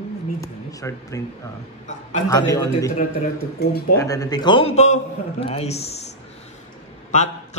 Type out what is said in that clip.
Short print. Hobby only. Kumpo. Antetokounmpo. Nice. Pat.